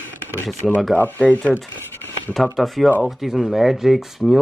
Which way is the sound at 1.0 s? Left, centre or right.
Left.